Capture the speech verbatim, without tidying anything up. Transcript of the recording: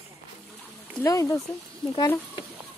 लो इधर से निकालो।